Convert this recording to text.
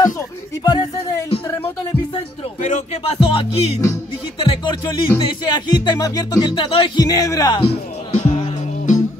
Y parece del terremoto el epicentro. ¿Pero qué pasó aquí? Dijiste recorcholita, ese agita y más abierto que el Tratado de Ginebra.